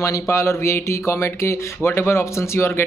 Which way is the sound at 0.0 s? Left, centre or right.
Left.